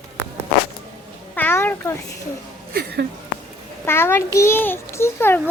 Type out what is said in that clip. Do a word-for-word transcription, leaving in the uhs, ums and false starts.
পাওয়ার করছি। পাওয়ার দিয়ে কি করব?